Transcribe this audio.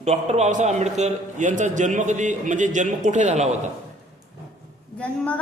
Doctor Babasaheb Ambedkar यांचा जन्म कधी, म्हणजे जन्म कुठे झाला होता? जन्म.